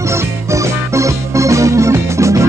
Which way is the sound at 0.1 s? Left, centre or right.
Right.